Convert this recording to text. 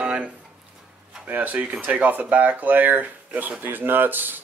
Yeah, so you can take off the back layer just with these nuts.